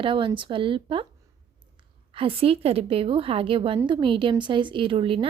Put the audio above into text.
ಒಂದು ಸ್ವಲ್ಪ ಹಸಿ ಕರಿಬೇವು ಹಾಗೆ ಒಂದು ಮೀಡಿಯಮ್ ಸೈಜ್ ಈರುಳ್ಳಿನ.